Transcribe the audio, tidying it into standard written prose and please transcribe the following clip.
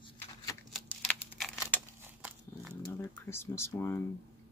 There's another Christmas one.